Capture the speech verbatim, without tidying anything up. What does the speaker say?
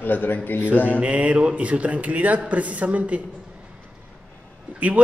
La tranquilidad. Su dinero y su tranquilidad precisamente. Y bueno.